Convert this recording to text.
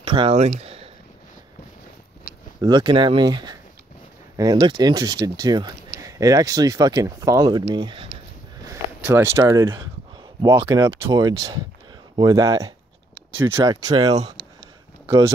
Prowling, looking at me, and it looked interested too. It actually fucking followed me till I started walking up towards where that two-track trail goes.